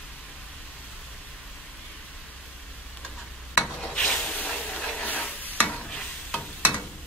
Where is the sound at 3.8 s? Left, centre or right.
Left.